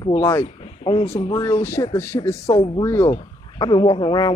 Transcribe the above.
Like, on some real shit. The shit is so real. I've been walking around.